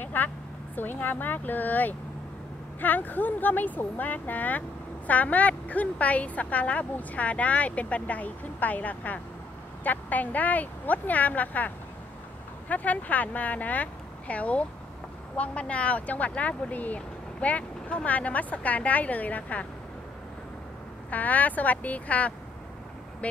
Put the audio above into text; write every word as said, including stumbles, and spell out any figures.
คะ สวยงามมากเลย ทางขึ้นก็ไม่สูงมากนะ สามารถขึ้นไปสักการะบูชาได้เป็นบันไดขึ้นไปละค่ะ จัดแต่งได้งดงามละค่ะ ถ้าท่านผ่านมานะ แถว วังมะนาวจังหวัดราชบุรี แวะเข้ามานมัสการได้เลยละค่ะ ค่ะ สวัสดีค่ะ